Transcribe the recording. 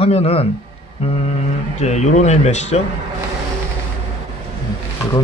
하면은 이제 요런 헬멧이죠. 요런.